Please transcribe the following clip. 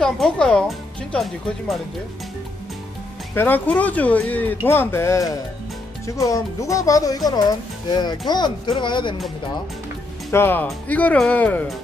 한번 볼까요? 진짜인지 거짓말인지. 베라크루즈 이 도어인데 지금 누가 봐도 이거는 교환 들어가야 되는 겁니다. 자, 이거를